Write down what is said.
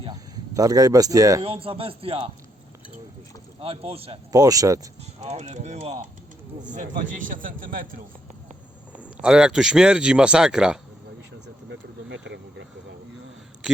Targaj bestie. Piorunująca bestia. Aj, poszedł. Poszedł. Ale była. Ze 20 centymetrów. Ale jak tu śmierdzi, masakra. 20 cm do metra mu brakowało.